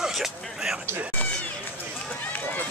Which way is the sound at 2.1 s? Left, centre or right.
Left.